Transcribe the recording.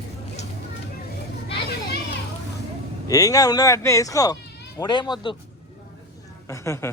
ఏం కాదు, ఉన్నది అట్నే వేసుకో, మూడేమొద్దు.